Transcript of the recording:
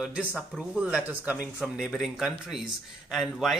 Disapproval that is coming from neighboring countries, and why